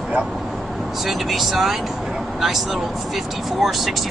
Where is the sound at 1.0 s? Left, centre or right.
Centre.